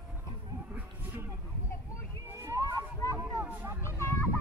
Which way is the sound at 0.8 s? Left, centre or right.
Right.